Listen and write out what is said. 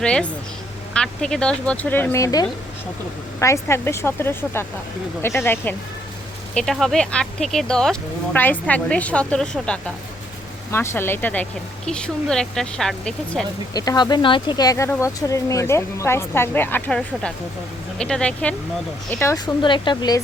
Dress 8 থেকে 10 বছরের মেয়েদের, প্রাইস থাকবে 1700 টাকা। এটা দেখেন, এটা হবে 8 থেকে 10, প্রাইস থাকবে 1700 টাকা। মাশাআল্লাহ, এটা দেখেন কি সুন্দর একটা শার্ট দেখেছেন। এটা হবে 9 থেকে 11 বছরের মেয়েদের, প্রাইস থাকবে 1800 টাকা। এটা দেখেন, এটাও সুন্দর একটা ব্লেজার।